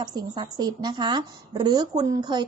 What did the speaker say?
กับสิ่งศักดิ์สิทธิ์นะคะ หรือคุณเคย